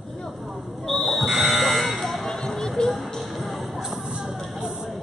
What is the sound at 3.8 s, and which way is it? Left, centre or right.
Music, centre.